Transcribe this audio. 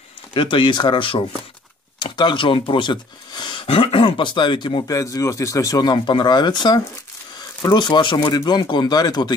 Это есть хорошо. Также он просит поставить ему 5 звезд, если все нам понравится. Плюс вашему ребенку он дарит вот.